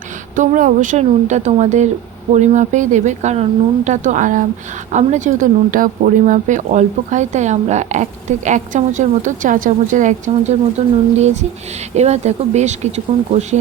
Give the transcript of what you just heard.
তোমরা অবশ্যই নুনটা তোমাদের পরিমাপেই দেবে, কারণ নুনটা তো আরাম, আমরা যেহেতু নুনটা পরিমাপে অল্প খাই, তাই আমরা 1 থেকে 1 চামচের মতো, চা চামচের 1 চামচের মতো নুন দিয়েছি। এবার দেখো বেশ কিছুক্ষণ কষিয়ে।